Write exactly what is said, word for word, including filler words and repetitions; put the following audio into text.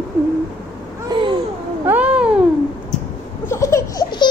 Oh.